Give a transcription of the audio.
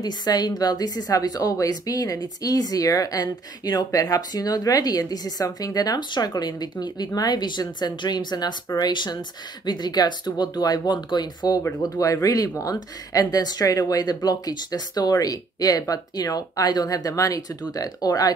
Is saying, well, this is how it's always been and it's easier, and, you know, perhaps you're not ready. And this is something that I'm struggling with, with my visions and dreams and aspirations with regards to what do I want going forward, what do I really want? And then straight away the blockage, the story, yeah, but, you know, I don't have the money to do that, or I